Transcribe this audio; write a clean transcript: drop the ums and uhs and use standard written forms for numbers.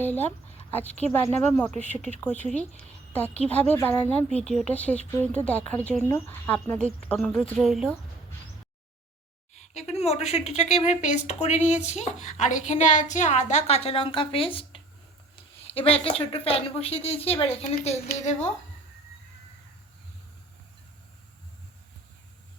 এলাম। আজকে বানাবো মটরশুঁটির কচুরি। তা কিভাবে বানালাম ভিডিওটা শেষ পর্যন্ত দেখার জন্য আপনাদের অনুরোধ রইল। এখন মটরশুঁটিটাকে এভাবে পেস্ট করে নিয়েছি, আর এখানে আছে আদা কাঁচা লঙ্কা পেস্ট। এবার একটা ছোট্ট প্যান বসিয়ে দিয়েছি, এবার এখানে তেল দিয়ে দেবো।